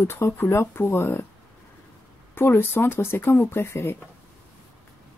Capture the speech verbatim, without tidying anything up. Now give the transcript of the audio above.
Trois couleurs pour, euh, pour le centre, c'est comme vous préférez.